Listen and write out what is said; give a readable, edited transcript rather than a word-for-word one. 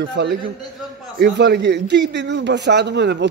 Eu falei que tem no ano passado, mano.